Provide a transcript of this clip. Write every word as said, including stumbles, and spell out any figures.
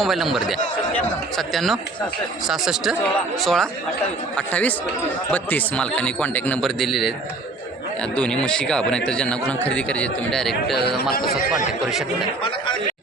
Mobile number द्या. सत्त्याण्णव सहासष्ट सोळा अठ्ठावीस बत्तीस. मालकाने कॉन्टॅक्ट नंबर दिलेले आहेत. या दोन्ही म्हशी गाभण आहेत, तर ज्यांना कोणाला खरेदी करायची आहे, तुम्ही डायरेक्ट मालकासोबत कॉन्टॅक्ट करू शकता.